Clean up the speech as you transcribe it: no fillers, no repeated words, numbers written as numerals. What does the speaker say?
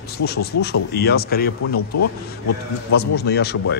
Слушал, слушал, и я скорее понял то, вот, возможно, я ошибаюсь.